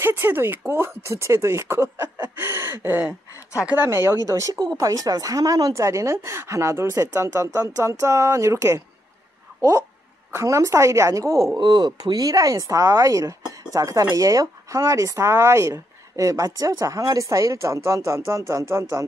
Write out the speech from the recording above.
세 채도 있고 두 채도 있고. 예. 자, 그 다음에 여기도 19 곱하기 23 4만원짜리는 하나 둘 셋 짠짠짠짠짠 이렇게. 강남 스타일이 아니고 V라인 스타일. 자, 그 다음에 얘요, 항아리 스타일. 예, 맞죠? 자, 항아리 스타일 짠짠짠짠짠짠짠.